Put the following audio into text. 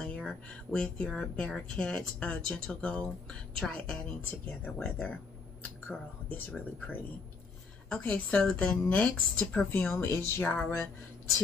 With your Barakatt Gentle Gold, try adding Together Weather. Girl, it's really pretty. Okay, so the next perfume is Yara